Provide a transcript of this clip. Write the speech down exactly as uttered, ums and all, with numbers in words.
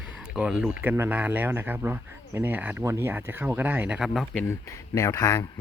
ก็หลุดกันมานานแล้วนะครับเนาะไม่แน่อาจงวดนี้อาจจะเข้าก็ได้นะครับเนาะเป็นแนวทาง